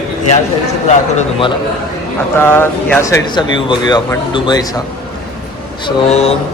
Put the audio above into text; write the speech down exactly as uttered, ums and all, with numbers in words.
या साईडचं दाखवलं तुम्हाला. आता या साईडचा व्ह्यू बघूया आपण दुबईचा. सो.